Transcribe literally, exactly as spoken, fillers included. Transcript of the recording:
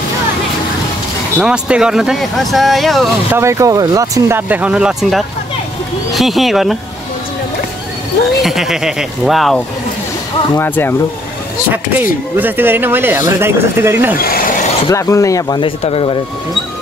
नमस्ते गर्नु त। तपाईँको लक्षण दाँत देखाउनु, लक्षण दाँत हि गर्नु। वाउ, उहाँ चाहिँ हाम्रो ठ्याक्कै ऊ जस्तै गरिनँ मैले, हाम्रो दाइको जस्तै गरिनँ। लाग्नु न, यहाँ भन्दैछु तपाईँको बारेमा।